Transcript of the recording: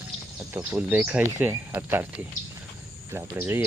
આ તો ફૂલ દેખાય છે અત્યારથી, એટલે આપણે જઈએ.